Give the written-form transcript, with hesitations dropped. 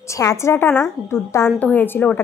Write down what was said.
ছ্যাঁচড়াটা না দুর্দান্ত হয়েছিল, ওটা।